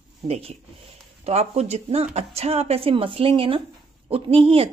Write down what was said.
देखिए, तो आपको जितना अच्छा आप ऐसे मसलेंगे ना, उतनी ही।